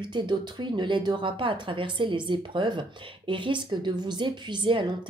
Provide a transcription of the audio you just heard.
D'autrui ne l'aidera pas à traverser les épreuves et risque de vous épuiser à long